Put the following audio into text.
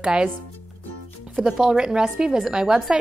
Guys, for the full written recipe, visit my website,